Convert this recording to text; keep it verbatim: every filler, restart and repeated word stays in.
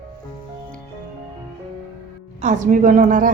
आज मी बनवणार.